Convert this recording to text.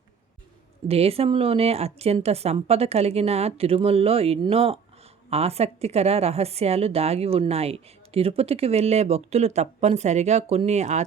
దేశంలోనే అత్యంత సంపద కలిగిన తిరుమలలో ఎన్నో ఆసక్తికర రహస్యాలు దాగి ఉన్నాయి. తిరుపతికి వెళ్ళే భక్తులు తప్పనిసరిగా కొన్ని.